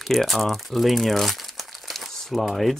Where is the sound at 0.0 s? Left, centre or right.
Centre.